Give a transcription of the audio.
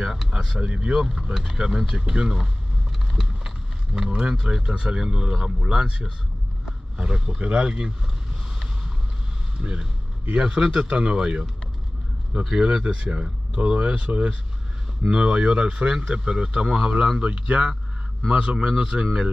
A salir yo, prácticamente aquí uno entra, ahí están saliendo de las ambulancias a recoger a alguien. Miren, y al frente está Nueva York. Lo que yo les decía, ¿ven? Todo eso es Nueva York al frente, pero estamos hablando ya más o menos en el